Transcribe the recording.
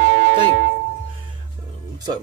Think. Looks like.